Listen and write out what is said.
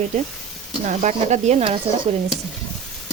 বেটে বাটনাটা দিয়ে নাড়াচাড়া করে নিচ্ছি।